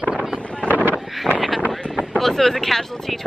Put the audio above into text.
Yeah. Alyssa was a casualty.